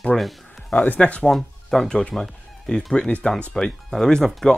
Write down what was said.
Brilliant. This next one, don't judge me, is Britney's Dance Beat. Now the reason I've got